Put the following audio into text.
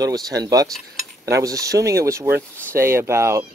Thought it was 10 bucks, and I was assuming it was worth, say, about